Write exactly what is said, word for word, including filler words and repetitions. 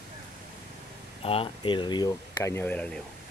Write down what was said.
A el río Cañaveralejo.